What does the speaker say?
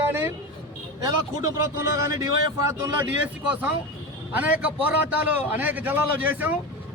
కానీ లేదా కూటమి ప్రభుత్వంలో కానీ డివైఎఫ్ ఆధ్వర్యంలో డిఎస్సి కోసం అనేక పోరాటాలు అనేక జిల్లాల్లో చేశాం.